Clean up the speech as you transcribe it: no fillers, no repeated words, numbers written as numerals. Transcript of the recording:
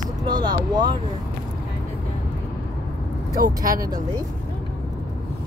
Look at all that water. Canada Lake. Oh, Canada Lake? No.